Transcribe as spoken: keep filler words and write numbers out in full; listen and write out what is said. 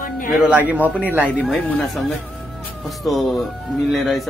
मेरो लागि म पनि लगाइदिउँ है मुनासँगै, कस्तो मिल्ने रहेछ।